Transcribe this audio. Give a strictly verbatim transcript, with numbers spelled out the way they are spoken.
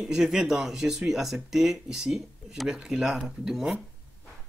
Je viens dans Je suis accepté ici. Je vais cliquer là rapidement.